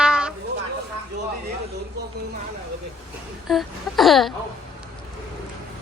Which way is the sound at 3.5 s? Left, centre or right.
Centre.